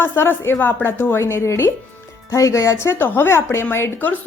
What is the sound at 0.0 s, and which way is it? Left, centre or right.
A woman's voice, left.